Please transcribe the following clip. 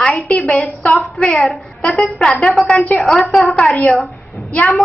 IT base software तसेच प्राध्यापकांचे असहकार्य यामुळे.